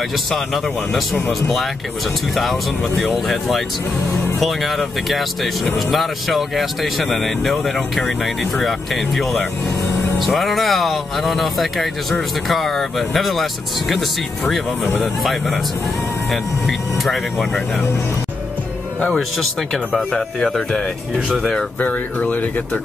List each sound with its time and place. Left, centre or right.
2.3 s speech: centre
15.2 s speech: centre
19.1 s speech: centre
21.7 s speech: left